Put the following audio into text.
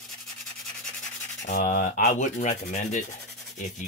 I wouldn't recommend it if you